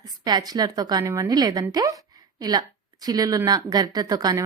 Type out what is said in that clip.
స్పాచులర్తో కానివ్వండి, లేదంటే ఇలా చిల్లులున్న గరిటెతో కానివ్వండి.